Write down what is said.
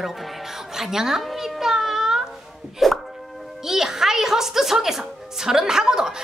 여러분을 환영합니다. 이 하이허스트 성에서 서른하고도.